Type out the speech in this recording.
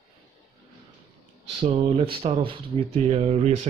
So let's start off with the rear section.